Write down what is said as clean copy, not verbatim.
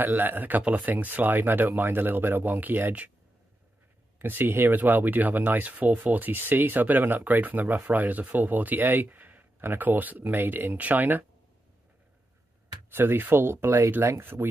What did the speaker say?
Let a couple of things slide, and I don't mind a little bit of wonky edge. You can see here as well, we do have a nice 440C, so a bit of an upgrade from the Roughriders of 440A, and of course made in China. So the full blade length, we